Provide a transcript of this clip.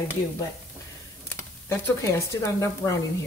Do, but that's okay. I still got enough brown in here.